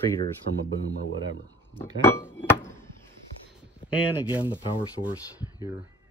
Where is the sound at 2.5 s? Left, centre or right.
Centre.